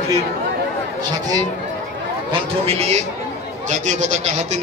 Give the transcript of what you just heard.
সাথে কণ্ঠ মিলিয়ে জাতীয় পতাকা হাতে।